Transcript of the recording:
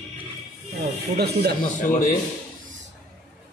சுட சுட. செம்ம சூடு.